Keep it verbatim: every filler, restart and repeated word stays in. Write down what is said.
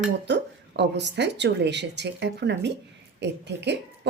মতো অবস্থায় চলে এসেছে। এখন আমি এর থেকে।